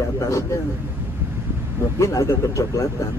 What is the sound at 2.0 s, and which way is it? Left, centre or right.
Speech, left.